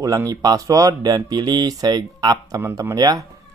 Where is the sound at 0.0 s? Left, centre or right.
Right.